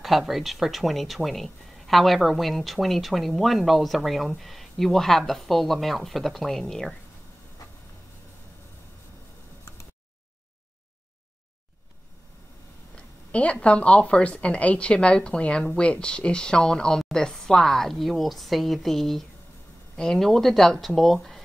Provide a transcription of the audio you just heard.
coverage for 2020. However, when 2021 rolls around, you will have the full amount for the plan year. Anthem offers an HMO plan, which is shown on this slide. You will see the annual deductible.